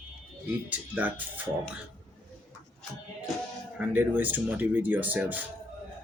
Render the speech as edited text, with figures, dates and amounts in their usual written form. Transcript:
Eat That Frog. 100 Ways to Motivate Yourself.